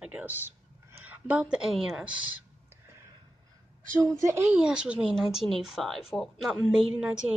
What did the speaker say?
I guess. About the NES. So the NES was made in 1985. Well, not made in 1985.